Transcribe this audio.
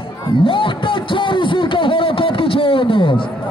Якта чори сирка ҳаракат ки, човандоз.